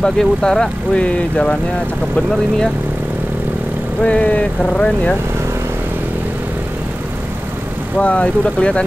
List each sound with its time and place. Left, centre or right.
0.0 s speech: centre
4.0 s speech: left
8.0 s speech: left